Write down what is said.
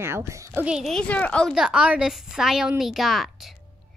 Now. Okay, these are all the artists I only got.